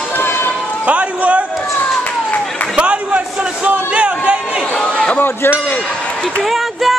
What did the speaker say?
Body work. Body work's gonna slow him down, David. Come on, Jeremy. Keep your hands up.